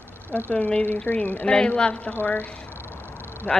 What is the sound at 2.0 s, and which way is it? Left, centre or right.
Speech, left.